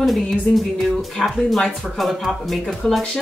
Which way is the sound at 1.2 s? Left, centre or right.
Centre.